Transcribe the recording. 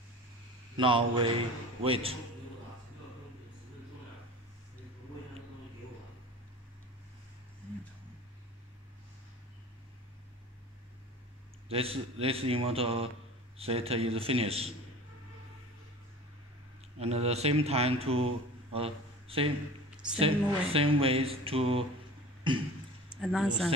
Now we wait. This inverter set is finished. And at the same time to same ways to another.